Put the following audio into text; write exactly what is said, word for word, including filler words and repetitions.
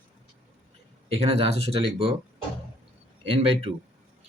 এখানে যা আছে সেটা লিখবো N by two.